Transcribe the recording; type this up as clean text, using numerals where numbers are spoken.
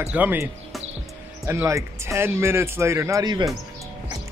Gummy, and like 10 minutes later, not even,